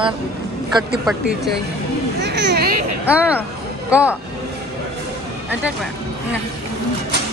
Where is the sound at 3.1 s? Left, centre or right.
Centre.